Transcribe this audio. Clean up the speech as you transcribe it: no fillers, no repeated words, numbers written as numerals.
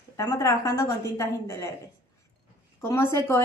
Estamos trabajando con tintas indelebles. ¿Cómo seco